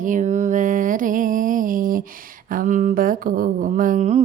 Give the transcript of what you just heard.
ఇవ్వరే అంబకు.